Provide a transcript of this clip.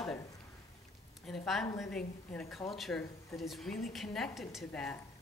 And if I'm living in a culture that is really connected to that,